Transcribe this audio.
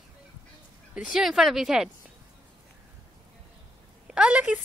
With a shoe in front of his head. Oh, look, he's